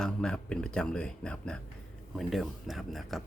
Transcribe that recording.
นะครับเป็นประจำเลยนะครับนะเหมือนเดิมนะครับนะกับ